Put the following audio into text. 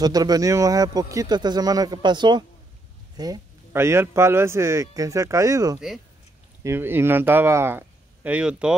Nosotros venimos hace poquito, esta semana que pasó. Sí. Ahí el palo ese que se ha caído. Sí. Y no andaba ellos dos.